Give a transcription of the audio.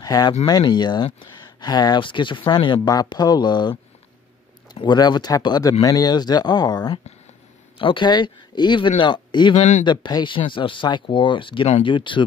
Have mania, have schizophrenia, bipolar, whatever type of other manias there are. Okay? Even the patients of psych wards get on YouTube.